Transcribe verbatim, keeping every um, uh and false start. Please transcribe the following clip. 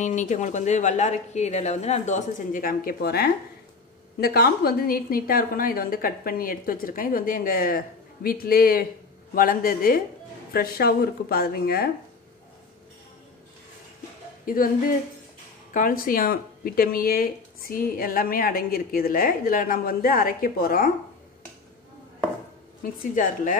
இன்றைக்கி உங்களுக்கு வந்து வல்லாரக்கீரையில் வந்து நான் தோசை செஞ்சு காமிக்க போகிறேன். இந்த காம்பு வந்து நீட் நீட்டாக இருக்கும்னா இதை வந்து கட் பண்ணி எடுத்து வச்சுருக்கேன். இது வந்து எங்கள் வீட்டிலே வளர்ந்தது, ஃப்ரெஷ்ஷாகவும் இருக்குது பாருங்க. இது வந்து calcium, vitamin A, C எல்லாமே அடங்கியிருக்கு இதில். இதில் நம்ம வந்து அரைக்க போகிறோம் மிக்சி ஜாரில்.